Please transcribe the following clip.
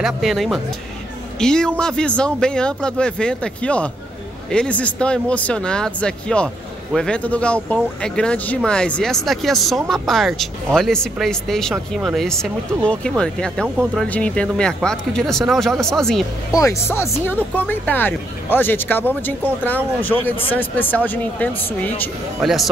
A pena, hein, mano? E uma visão bem ampla do evento aqui, ó. Eles estão emocionados aqui, ó. O evento do Galpão é grande demais. E essa daqui é só uma parte. Olha esse PlayStation aqui, mano. Esse é muito louco, hein, mano? Tem até um controle de Nintendo 64 que o direcional joga sozinho. Põe sozinho no comentário. Ó, gente, acabamos de encontrar um jogo edição especial de Nintendo Switch. Olha só.